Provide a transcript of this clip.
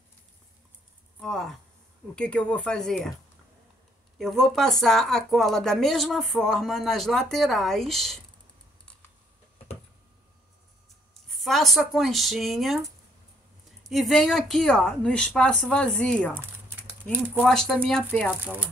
Ó, o que que eu vou fazer? Eu vou passar a cola da mesma forma nas laterais. Faço a conchinha e venho aqui, ó, no espaço vazio, ó, e encosto a minha pétala.